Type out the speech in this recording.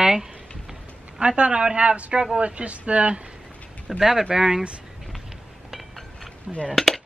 I thought I would have struggle with just the Babbitt bearings. Look at it.